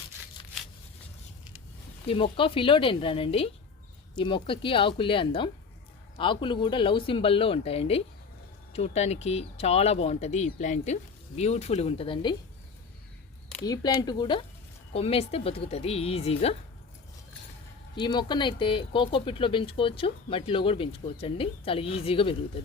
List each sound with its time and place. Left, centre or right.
2.0 s speech: left
13.7 s speech: centre
17.9 s speech: centre